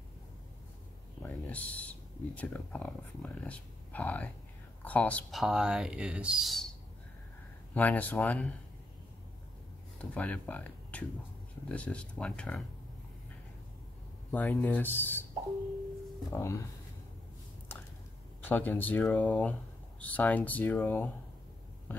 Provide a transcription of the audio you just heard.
Minus e to the power of minus pi. Cos pi is minus 1 divided by 2. So this is one term. Minus plug in 0, sine 0.